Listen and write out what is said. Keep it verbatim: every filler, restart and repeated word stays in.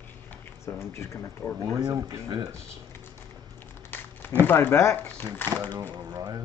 So I'm just gonna have to organize William it. Kvist. Anybody back? Santiago Arias.